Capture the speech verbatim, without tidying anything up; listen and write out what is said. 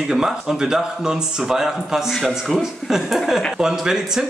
Gemacht und wir dachten uns, zu Weihnachten passt es ganz gut. Und wer die Zimt